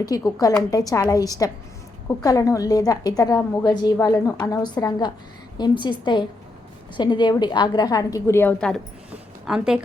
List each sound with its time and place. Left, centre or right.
0.0 s a woman's voice: centre
6.9 s a woman's voice: centre